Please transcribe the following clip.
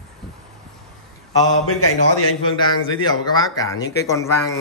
Bên cạnh đó thì anh Phương đang giới thiệu với các bác cả những cái con vang.